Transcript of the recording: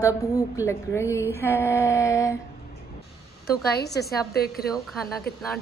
भूख लग रही है। तो गाइस जैसे आप देख रहे हो खाना कितना